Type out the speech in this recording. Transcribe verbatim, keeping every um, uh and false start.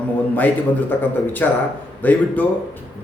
ಒಂದು ಮಾಹಿತಿ ಬಂದಿರತಕ್ಕಂಥ ವಿಚಾರ. ದಯವಿಟ್ಟು.